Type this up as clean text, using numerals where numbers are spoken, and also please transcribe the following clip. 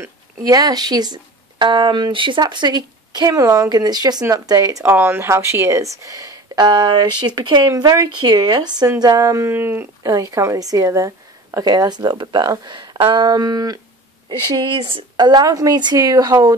Yeah, she's absolutely came along, and it's just an update on how she is. She's became very curious, and oh, you can't really see her there. Okay, that's a little bit better. She's allowed me to hold